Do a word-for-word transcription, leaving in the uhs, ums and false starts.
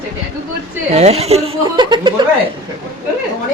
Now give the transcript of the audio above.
হ্যাঁ। তুমি করবে?